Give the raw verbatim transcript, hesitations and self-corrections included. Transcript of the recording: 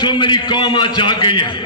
जो मेरी कौम आज जाग गई है।